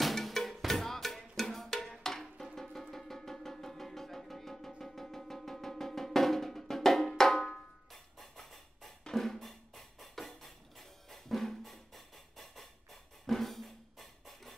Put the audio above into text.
And stop, and stop, and do your second beat.